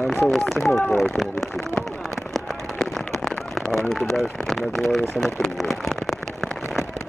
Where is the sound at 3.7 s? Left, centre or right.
Centre.